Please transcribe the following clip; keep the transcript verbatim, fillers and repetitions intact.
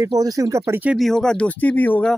पौधों से उनका परिचय भी होगा, दोस्ती भी होगा।